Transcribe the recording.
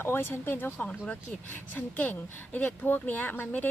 โอ้ยฉันเป็นเจ้าของธุรกิจ ฉันเก่งไอเด็กพวกเนี้ยมันไม่ได้